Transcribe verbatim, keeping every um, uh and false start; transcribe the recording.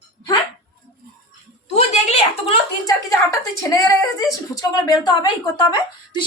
হ্যাঁ, তুই দেখলি এতগুলো তিন চার কেজি আটা তুই ছেনে রেখেছিস, ফুচকাগুলো বেলতে হবে, ই করতে হবে, তুই।